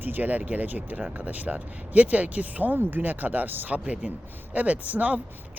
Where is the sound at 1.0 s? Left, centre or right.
Right.